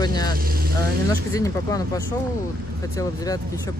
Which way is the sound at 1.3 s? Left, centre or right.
Centre.